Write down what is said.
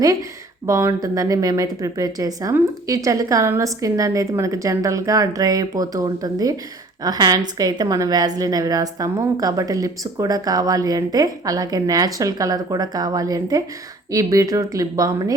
బాగుంటుందని మేమైతే ప్రిపేర్ చేసాం. ఈ చలికాలంలో స్కిన్ అనేది మనకి జనరల్గా డ్రై అయిపోతూ ఉంటుంది. హ్యాండ్స్కి అయితే మనం వ్యాజ్లిన్ అవి రాస్తాము కాబట్టి లిప్స్ కూడా కావాలి అంటే, అలాగే న్యాచురల్ కలర్ కూడా కావాలి అంటే ఈ బీట్రూట్ లిప్ బామ్ని.